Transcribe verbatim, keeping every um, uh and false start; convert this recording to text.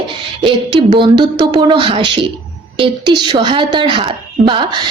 একটি বন্ধুত্বপূর্ণ হাসি, একটি সহায়তার হাত বা।